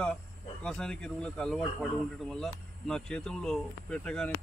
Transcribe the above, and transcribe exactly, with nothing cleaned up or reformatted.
రాసాయనిక ఎరువులకు అలవాటు పడి ఉండటం వల్ల నా క్షేత్రంలో పెట్టగానే.